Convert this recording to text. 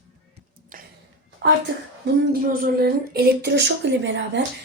Artık bunun dinozorların elektroşok ile beraber.